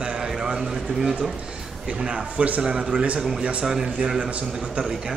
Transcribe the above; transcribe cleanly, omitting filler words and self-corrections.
Está grabando en este minuto. Es una fuerza de la naturaleza, como ya saben, en el Diario de la Nación de Costa Rica.